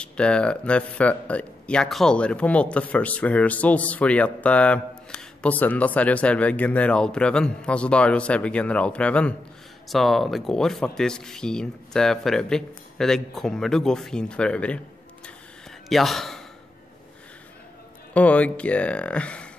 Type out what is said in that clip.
Nei, jeg kaller det på en måte first rehearsals, fordi at på søndag så er det jo selve generalprøven. Altså, da er det jo selve generalprøven. Så det går faktisk fint for øvrig. Eller det kommer til å gå fint for øvrig. Ja. Og